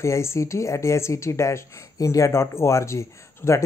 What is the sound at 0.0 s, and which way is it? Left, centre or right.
Speech, left.